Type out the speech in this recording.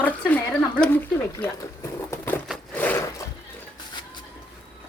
കുറച്ച് നേരം നമ്മൾ മുക്കി വെക്കുക.